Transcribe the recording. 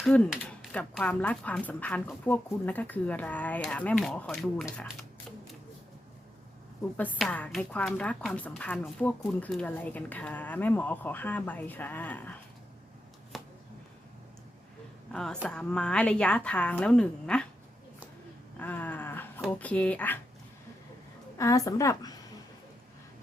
ขึ้นกับความรักความสัมพันธ์ของพวกคุณนะคะคืออะไรอ่ะแม่หมอขอดูนะคะ อุปสรรคในความรักความสัมพันธ์ของพวกคุณคืออะไรกันคะแม่หมอขอ5ใบค่ะ สามไม้ระยะทางแล้วหนึ่งนะ โอเคอ่ะ สำหรับ